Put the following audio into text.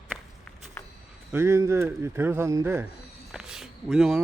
여기 이제 이 대로사인데 운영하는.